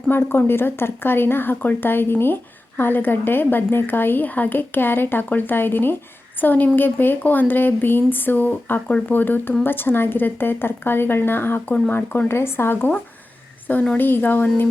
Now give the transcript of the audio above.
ಮಾಡ್ಕೊಂಡಿರೋ ತರಕಾರಿನ ಹಾಕ್ಕೊಳ್ತಾ ಇದ್ದೀನಿ. ಆಲೂಗಡ್ಡೆ, ಬದನೆಕಾಯಿ ಹಾಗೆ ಕ್ಯಾರೆಟ್ ಹಾಕ್ಕೊಳ್ತಾ ಇದ್ದೀನಿ. ಸೊ ನಿಮಗೆ ಬೇಕು ಅಂದರೆ ಬೀನ್ಸು ಹಾಕ್ಕೊಳ್ಬೋದು, ತುಂಬ ಚೆನ್ನಾಗಿರುತ್ತೆ ತರಕಾರಿಗಳನ್ನ ಹಾಕ್ಕೊಂಡು ಮಾಡಿಕೊಂಡ್ರೆ ಸಾಗು. ಸೊ ನೋಡಿ, ಈಗ ಒಂದು ನಿಮಿಷ.